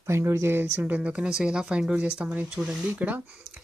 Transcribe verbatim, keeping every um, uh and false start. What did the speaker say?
Find out చేయాల్సి ఉంటుంది, ఓకేనా. సో ఎలా ఫైండ్ అవుట్ చేస్తామనేది చూడండి ఇక్కడ.